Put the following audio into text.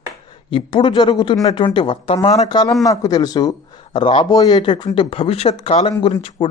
ఇప్పుడు జరుగుతున్నటువంటి వర్తమాన కాలం నాకు తెలుసు, రాబోయేటటువంటి భవిష్యత్ కాలం గురించి కూడా.